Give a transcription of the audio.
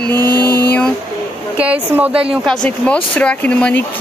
Que é esse modelinho que a gente mostrou aqui no manequim.